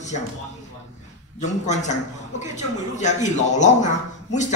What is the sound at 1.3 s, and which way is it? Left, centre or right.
Speech, left.